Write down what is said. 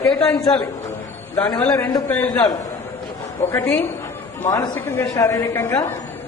కేటాయించాలి. దానివల్ల రెండు ప్రయోజనాలు. ఒకటి, మానసికంగా శారీరకంగా.